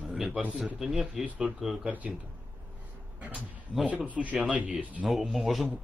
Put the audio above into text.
Нет, пластинки-то нет, есть только картинка. Ну, во всяком случае, она есть. Но мы можем.